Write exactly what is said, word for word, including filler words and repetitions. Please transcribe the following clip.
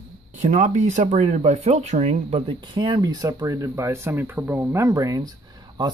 Cannot be separated by filtering, but they can be separated by semi-permeable membranes. Uh,